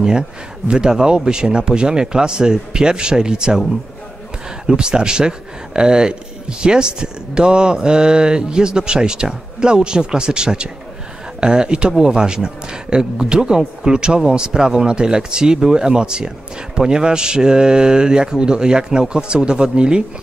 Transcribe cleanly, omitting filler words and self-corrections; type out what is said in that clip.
Wydawałoby się na poziomie klasy pierwszej liceum lub starszych jest do przejścia dla uczniów klasy trzeciej. I to było ważne. Drugą kluczową sprawą na tej lekcji były emocje, ponieważ jak naukowcy udowodnili,